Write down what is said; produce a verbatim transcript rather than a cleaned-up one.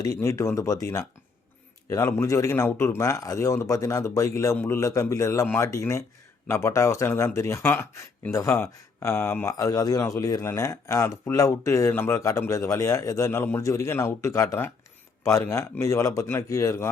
நீட்டு வந்து பார்த்திங்கன்னா என்னால் முடிஞ்ச வரைக்கும் நான் விட்டுருப்பேன். அதுவே வந்து பார்த்திங்கன்னா அந்த பைக்கில் முள்ளில் கம்பியில் எல்லாம் மாட்டிக்கின்னு நான் பட்ட அவஸ்தை எனக்கு தான் தெரியும். இந்த ஆமாம், அதுக்கு அதையும் நான் சொல்லிக்கிறேன் நான். அது ஃபுல்லாக விட்டு நம்மளால் காட்ட முடியாது வலையை. ஏதோ என்னால் முடிஞ்ச வரைக்கும் நான் விட்டு காட்டுறேன் பாருங்கள். மீதி வலை பார்த்திங்கன்னா கீழே இருக்கும்.